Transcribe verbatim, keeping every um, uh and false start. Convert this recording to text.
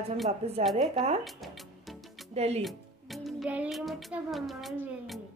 आज हम वापस जा रहे हैं कहाँ? दिल्ली। दिल्ली मतलब हमारे दिल्ली।